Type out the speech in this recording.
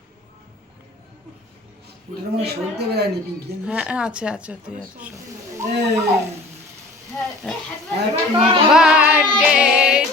ওটার মনে সলতে বেড়ায়নি পিঙ্কি। হ্যাঁ, আছে আছে, তুই আছে সব। বার্থডে।